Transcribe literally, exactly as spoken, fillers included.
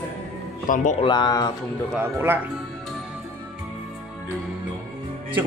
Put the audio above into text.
Toàn bộ là thùng được gỗ lạng. Chiếc.